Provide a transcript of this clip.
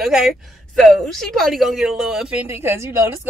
Okay? So she probably gonna get a little offended because, you know, this.